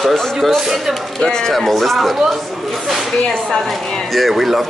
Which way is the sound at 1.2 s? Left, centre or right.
Centre.